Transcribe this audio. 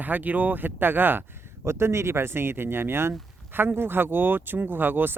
하기로 했다가 어떤 일이 발생이 됐냐면 한국하고 중국하고.